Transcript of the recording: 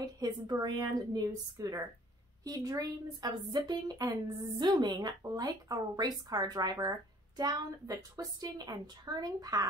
His brand new scooter. He dreams of zipping and zooming like a race car driver down the twisting and turning path.